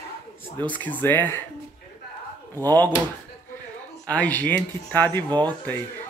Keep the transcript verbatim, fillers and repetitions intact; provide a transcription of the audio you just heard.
Se Deus quiser, logo a gente tá de volta aí.